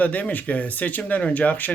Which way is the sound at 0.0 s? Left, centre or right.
Left.